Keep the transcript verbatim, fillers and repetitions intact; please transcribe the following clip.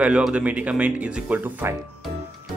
Value of the medicament is equal to five.